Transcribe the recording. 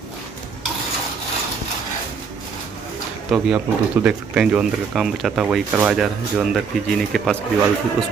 तो अभी आप लोग दोस्तों देख सकते हैं जो अंदर का काम बचा था वही करवाया जा रहा है। जो अंदर की जीने के पास की दीवार थी उस।